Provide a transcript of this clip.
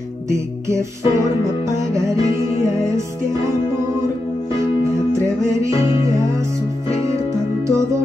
¿De qué forma pagaría este amor? Me atrevería a sufrir tanto dolor.